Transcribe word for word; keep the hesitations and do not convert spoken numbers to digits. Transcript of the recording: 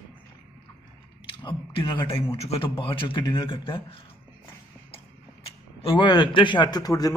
अब डिनर का टाइम हो चुका है, तो बाहर चल के डिनर करते हैं। एक बार देखते हैं शायद से थोड़ी देर में।